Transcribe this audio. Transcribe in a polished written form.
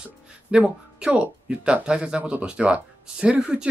でも、今日言った大切なこととしては、セルフチェ